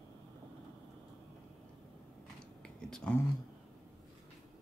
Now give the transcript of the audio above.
Okay, it's on.